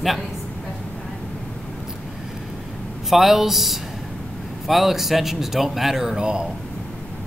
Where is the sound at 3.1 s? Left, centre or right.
Centre.